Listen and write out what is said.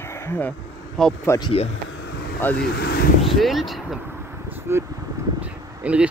Hauptquartier. Also hier ist ein Schild, es führt in Richtung.